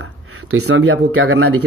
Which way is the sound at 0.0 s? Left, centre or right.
Right.